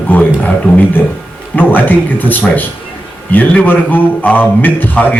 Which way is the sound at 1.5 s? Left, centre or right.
Left.